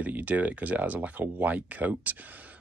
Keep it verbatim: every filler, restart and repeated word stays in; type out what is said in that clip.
That you do it, because it has like a white coat.